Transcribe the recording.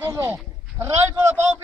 Right वाला पाँव।